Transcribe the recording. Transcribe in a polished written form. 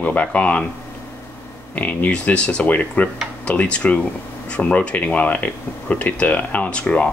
Wheel back on and use this as a way to grip the leadscrew from rotating while I rotate the Allen screw off.